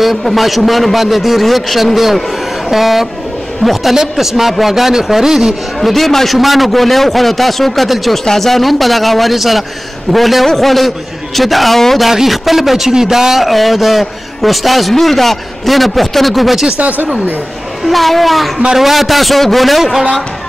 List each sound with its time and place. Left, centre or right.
0.0 s a man's voice: centre
5.8 s a man's voice: centre
12.1 s a man's voice: centre
16.7 s speech: right
17.8 s a man's voice: centre